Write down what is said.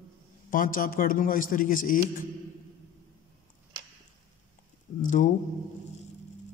5 चाप काट दूंगा इस तरीके से, 1 2।